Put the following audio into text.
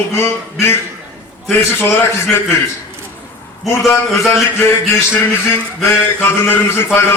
Olduğu bir tesis olarak hizmet verir. Buradan özellikle gençlerimizin ve kadınlarımızın faydalanması